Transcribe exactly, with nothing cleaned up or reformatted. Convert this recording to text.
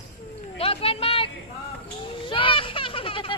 Go, Gwen Mark! Shoot!